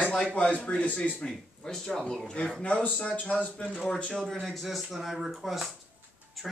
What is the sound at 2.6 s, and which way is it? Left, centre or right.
Speech, left.